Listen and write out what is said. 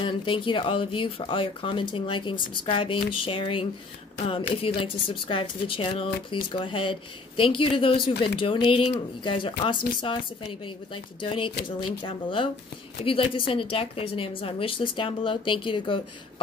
And thank you to all of you for all your commenting, liking, subscribing, sharing. If you'd like to subscribe to the channel, please go ahead. Thank you to those who've been donating. You guys are awesome sauce. If anybody would like to donate, there's a link down below. If you'd like to send a deck, there's an Amazon wish list down below. Thank you to go.